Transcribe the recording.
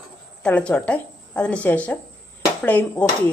തിളച്ചോട്ടെ. അതിനുശേഷം flame off ചെയ്യുക.